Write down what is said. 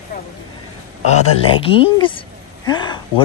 Oh, the leggings? What?